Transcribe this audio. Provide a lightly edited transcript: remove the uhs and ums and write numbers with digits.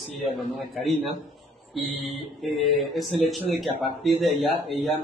Sí, bueno, de Karina, y es el hecho de que a partir de ella